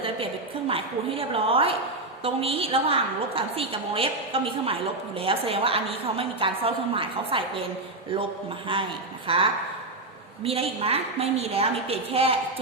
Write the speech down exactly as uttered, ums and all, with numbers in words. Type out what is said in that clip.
จะเปลี่ยนเป็นเครื่องหมายคูณให้เรียบร้อย ตรงนี้ระหว่างลบสามสี่กับวงเล็บก็มีเครื่องหมายลบอยู่แล้ว แสดงว่าอันนี้เขาไม่มีการซ่อนเครื่องหมายเขาใส่เป็นลบมาให้นะคะ มีอะไรอีกไหมไม่มีแล้วมีเปลี่ยนแค่